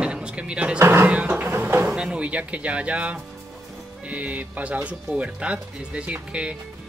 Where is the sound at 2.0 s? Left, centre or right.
Centre.